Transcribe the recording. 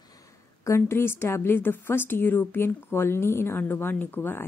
Country establish the first European colony in Andaman Nicobar.